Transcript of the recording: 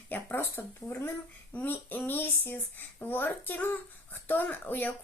Я просто дурним місіс Вортінгтон, у яку.